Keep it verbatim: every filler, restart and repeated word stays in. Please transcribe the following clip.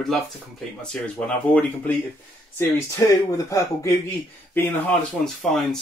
Would love to complete my series one. I've already completed series two with the purple Googie being the hardest one to find.